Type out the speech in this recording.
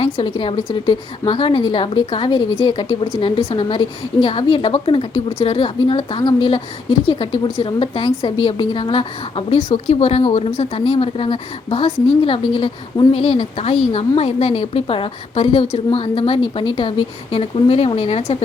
Thanks சொல்லிக்கிறேன் அப்படின்னு சொல்லிட்டு மகாநதியில் அப்படியே காவேரி விஜயை கட்டி பிடிச்சி நன்றி சொன்ன மாதிரி இங்கே அபியை டபக்குன்னு கட்டி பிடிச்சிறாரு. அபினால தாங்க முடியல, இருக்கிய கட்டி பிடிச்சி ரொம்ப thanks அபி அப்படிங்கிறாங்களா. அப்படியே சொக்கி போகிறாங்க. ஒரு நிமிஷம் தன்னையே மறக்கிறாங்க. பாஸ் நீங்களா அப்படிங்கல, உண்மையிலே எனக்கு தாய் எங்கள் அம்மா இருந்தால் என்னை எப்படி பரிதவிச்சிருக்குமோ அந்த மாதிரி நீ பண்ணிட்ட அபி, எனக்கு உண்மையிலே உன்னை நினச்ச.